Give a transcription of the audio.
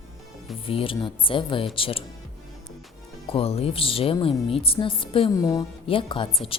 Вірно, це вечір. Коли вже ми міцно спимо, яка це